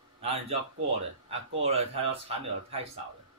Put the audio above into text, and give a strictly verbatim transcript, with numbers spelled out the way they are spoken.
然后你就要过了啊，过了它要残留太少了。